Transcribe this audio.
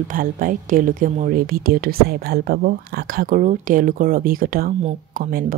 ভাল পায়, তেওঁলোকে মোৰ এই ভিডিঅ'টো চাই ভাল পাব। আশা কৰোঁ তেওঁলোকৰ অভিজ্ঞতাও মোক কমেণ্ট।